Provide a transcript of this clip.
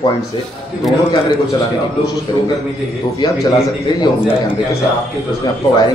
Point से दोनों कैमरे को चलाने की कोशिश करेंगे तो भी आप चला सकते हैं ये ओमनी कैमरे के साथ। उसमें आपका वायरिंग।